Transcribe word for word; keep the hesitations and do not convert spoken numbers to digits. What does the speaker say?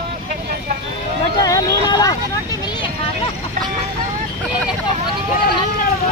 बेटा है लून वाला। रोटी मिली है, खा लो।